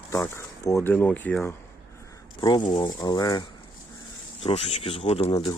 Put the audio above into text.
Так, поодинокі я пробував, але трошечки згодом на.